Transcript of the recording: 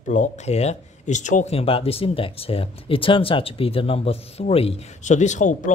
Block here is talking about this index here. It turns out to be the number 3. So this whole block